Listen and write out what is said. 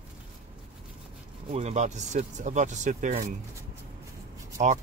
I wasn't about to sit there and